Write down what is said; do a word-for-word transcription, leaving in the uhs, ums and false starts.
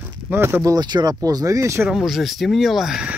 Но это было вчера поздно вечером, уже стемнело.